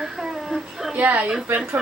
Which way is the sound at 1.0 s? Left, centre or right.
Right.